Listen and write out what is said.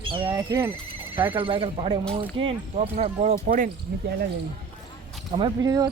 હવે આ છે ને સાયકલ બાયકલ ભાડે મૂકીને ટોપનો ગોળો ફોડીને નીચે આવેલા જવી. અમે પીછે જો.